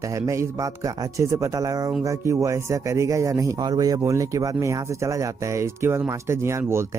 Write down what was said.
है, मैं इस बात का अच्छे से पता लगाऊंगा कि वो ऐसा करेगा या नहीं। और वह यह बोलने के बाद में यहाँ से चला जाता है। इसके बाद मास्टर जियान बोलता